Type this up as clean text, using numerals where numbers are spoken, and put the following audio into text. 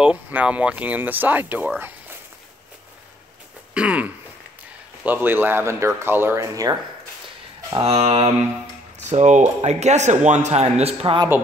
Oh, now I'm walking in the side door. Lovely lavender color in here. So I guess at one time this